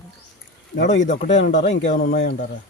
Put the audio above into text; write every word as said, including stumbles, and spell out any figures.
Madam, ఇది ఒకటే అంటారా, ఇంకేమైనా ఉన్నాయంటారా?